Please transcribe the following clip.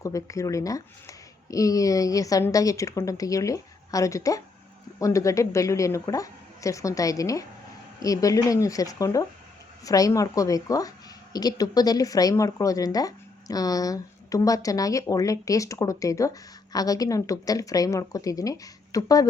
ಮಾಡ್ಕೋಬೇಕು ಈರುಳ್ಳಿನ. ಈ ಸಣ್ಣದಾಗಿ ಹೆಚ್ಚಿಟ್ಕೊಂಡಂಥ ಈರುಳ್ಳಿ, ಅದರ ಜೊತೆ ಒಂದು ಗಡ್ಡೆ ಬೆಳ್ಳುಳ್ಳಿಯನ್ನು ಕೂಡ ಸೇರಿಸ್ಕೊತಾ ಇದ್ದೀನಿ. ಈ ಬೆಳ್ಳುಳ್ಳಿಯನ್ನು ಸೇರಿಸ್ಕೊಂಡು ಫ್ರೈ ಮಾಡ್ಕೋಬೇಕು. ಹೀಗೆ ತುಪ್ಪದಲ್ಲಿ ಫ್ರೈ ಮಾಡ್ಕೊಳ್ಳೋದ್ರಿಂದ ತುಂಬ ಚೆನ್ನಾಗಿ ಒಳ್ಳೆ ಟೇಸ್ಟ್ ಕೊಡುತ್ತೆ ಇದು. ಹಾಗಾಗಿ ನಾನು ತುಪ್ಪದಲ್ಲಿ ಫ್ರೈ ಮಾಡ್ಕೋತಿದ್ದೀನಿ. ತುಪ್ಪ.